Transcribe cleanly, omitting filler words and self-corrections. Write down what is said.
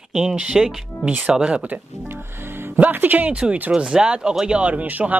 این شکل بی سابقه بوده. وقتی که این توییت رو زد، آقای آروین شو هم.